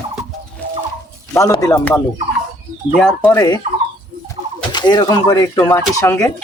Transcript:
বালু দিলাম। বালু দেওয়ার পরে এইরকম করে একটু মাটির সঙ্গে।